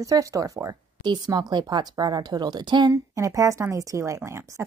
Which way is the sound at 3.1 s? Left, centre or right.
Right.